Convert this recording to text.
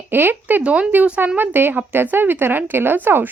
1 ते 2 दिवसांमध्ये हप्त्याचं वितरण केलं जाऊ.